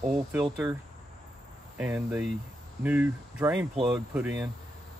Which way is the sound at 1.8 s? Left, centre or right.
Centre.